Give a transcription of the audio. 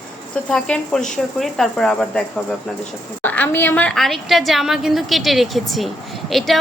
তো থাকেন, পরিষ্কার করি, তারপর আবার দেখা হবে আপনাদের সাথে। আমি আমার আরেকটা জামা কিন্তু কেটে রেখেছি, এটা।